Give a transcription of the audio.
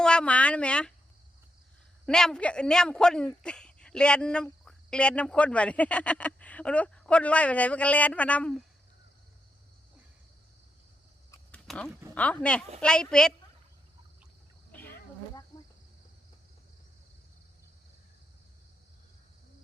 ว่าหมานะแหม แนมคน แล่นนำ แล่นนำคนบัดนี้ รู้ คนลอยไปไสมันก็แล่นมานำ เอา เอา เนี่ย ไล่เป็ด